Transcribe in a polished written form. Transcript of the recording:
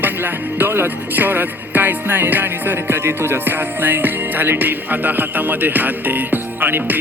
बंगला, दौलत, शोहरत काहीच नाही राणी, जर कधी तुझा साथ नाही. झाली डील, आता हातामध्ये हात दे आणि.